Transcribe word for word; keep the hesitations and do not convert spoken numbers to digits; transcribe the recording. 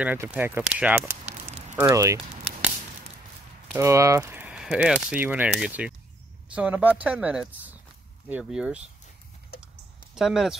Gonna have to pack up shop early. So, uh, yeah, see you when Aaron gets here. So in about ten minutes, dear viewers, ten minutes.